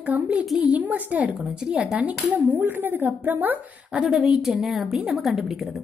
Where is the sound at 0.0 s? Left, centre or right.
Right.